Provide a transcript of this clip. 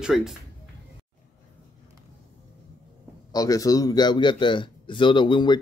Traits. Okay, so we got the Zelda Wind Waker.